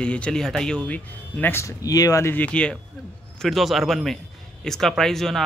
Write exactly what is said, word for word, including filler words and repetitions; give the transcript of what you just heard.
ये चलिए हटाइए वो भी। नेक्स्ट ये वाली देखिए फिरदौस अर्बन में, इसका प्राइस जो है ना।